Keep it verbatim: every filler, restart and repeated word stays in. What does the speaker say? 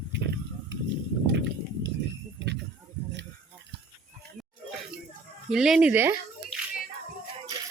ಇಲ್ಲೇನಿದೆ?